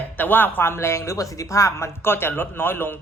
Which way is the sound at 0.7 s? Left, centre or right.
Left.